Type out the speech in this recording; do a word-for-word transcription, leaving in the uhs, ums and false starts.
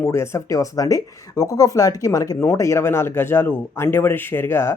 మూడు ఎస్ఎఫ్టీ వస్తుందండి. ఒక్కొక్క ఫ్లాట్కి మనకి నూట ఇరవై నాలుగు గజాలు అన్డివైడెడ్ షేర్గా.